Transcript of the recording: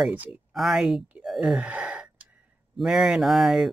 Crazy. Mary and I